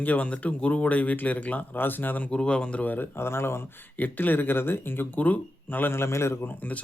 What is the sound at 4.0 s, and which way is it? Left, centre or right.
Speech, left.